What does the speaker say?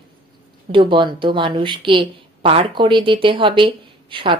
ডুবন্ত মানুষকে পার করে দিতে হবে।